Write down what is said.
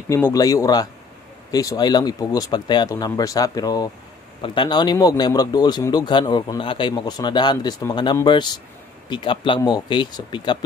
Nimo layo ra. Okay, so ay lang ipugos pagtaya atong numbers ha, pero pagtan-aw nimo og naay murag duol sa imong dughan or kung naa kay makursunadahan diri sa mga numbers, pick up lang mo, okay? So pick up.